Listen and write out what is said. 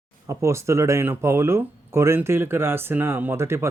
అపోస్తలుడైన పౌలు కొరింథీయులకు రాసిన మొదటి